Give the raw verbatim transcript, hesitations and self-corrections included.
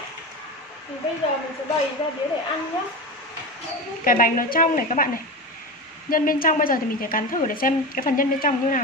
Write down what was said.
Thì bây giờ mình sẽ bày ra đĩa để ăn nhé. Cái bánh nó trong này các bạn này. Nhân bên trong bây giờ thì mình sẽ cắn thử để xem cái phần nhân bên trong như nào.